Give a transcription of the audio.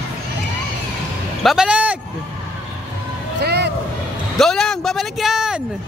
Babalik! Set! Go lang! Babalik yan!